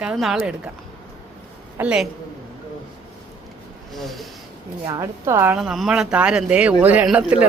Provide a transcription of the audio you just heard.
അത് നാളെ എടുക്കാം അല്ലേ? ഇനി അടുത്തതാണ് നമ്മളെ താരം. ദേ ഒരെണ്ണത്തിൽ.